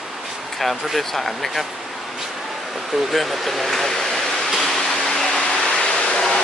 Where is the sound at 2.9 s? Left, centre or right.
Centre.